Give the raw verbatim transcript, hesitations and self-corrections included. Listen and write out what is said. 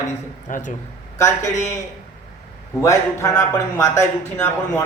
છે. સાચું. કાલચેડી ભુવાએ જૂઠા ના પણ માતાએ જૂઠી ના પણ.